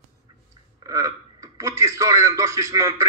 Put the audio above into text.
Put je solidan, došli smo pre